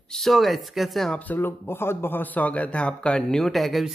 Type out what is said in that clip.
So guys, कैसे हैं आप सब लोग? बहुत बहुत स्वागत है आपका न्यू टेक।